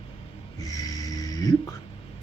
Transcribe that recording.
Жик.